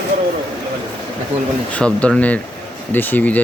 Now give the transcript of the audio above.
সব ধরনের দেশি বিদেশি।